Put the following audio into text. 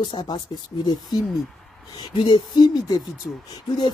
Cyberspace, you dey feel me. You dey feel me, Davido. You dey.